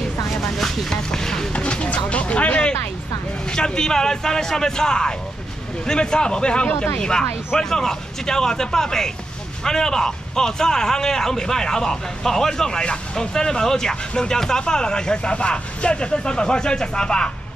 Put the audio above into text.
上，要不然就提在手上，至少都5、6袋以上。咸猪肉来，啥咧？啥物炒的？你欲炒无？欲烘无？咸猪肉？我跟你讲吼，一条偌济180，按呢好无？吼，炒的烘的也拢袂歹啦，好无？吼，我跟你讲来啦，用真的嘛好食，两条300，人来开300，这食这300块，这食300。